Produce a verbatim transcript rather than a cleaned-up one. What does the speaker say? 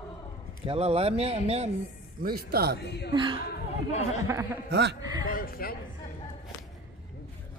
Aquela lá é minha, minha, meu estado. Hã? Qual é o estado?